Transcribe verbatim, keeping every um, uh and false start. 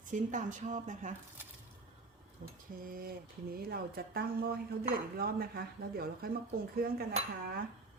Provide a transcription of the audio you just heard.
ชิ้นตามชอบนะคะ โอเค ทีนี้เราจะตั้งหม้อให้เขาเดือดอีกรอบนะคะ แล้วเดี๋ยวเราค่อยมาปรุงเครื่องกันนะคะ